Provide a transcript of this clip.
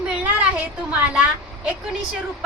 मिळणार आहे तुम्हाला 1900 रुपये.